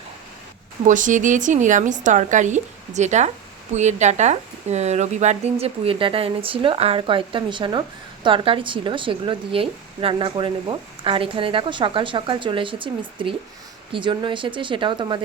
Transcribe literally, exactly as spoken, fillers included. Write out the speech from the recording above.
বসিয়ে দিয়েছি নিরামিষ তরকারি, যেটা পুঁইয়ের ডাঁটা, রবিবার দিন যে পুঁইয়ের ডাঁটা এনেছিল আর কয়েকটা মিশানো তরকারি ছিল, সেগুলো দিয়েই রান্না করে নেব। আর এখানে দেখো সকাল সকাল চলে এসেছে মিস্ত্রি, কী জন্য এসেছে সেটাও তোমাদের।